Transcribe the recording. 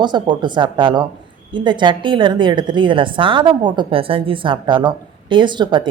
தோசை போட்டு சாப்பிட்டாலும், இந்த சட்டியிலேருந்து எடுத்துகிட்டு இதில் சாதம் போட்டு பிசைஞ்சு சாப்பிட்டாலும் டேஸ்ட்டு.